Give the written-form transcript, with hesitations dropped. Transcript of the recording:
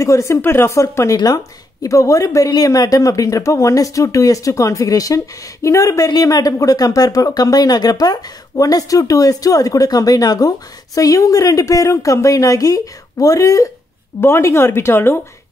இதுக்கு ஒரு simple rough work பண்ணிடலாம். இப்போ ஒரு பெரிலியம் ஆட்டம் அப்படின்றப்ப 1s2 2s2 configuration, இன்னொரு பெரிலியம் ஆட்டம் கூட கம்பைன் ஆகிறப்ப 1s2 2s2 அது கூட கம்பைன் ஆகும். ஸோ இவங்க ரெண்டு பேரும் கம்பைன் ஆகி ஒரு பாண்டிங் ஆர்பிட்டாலும்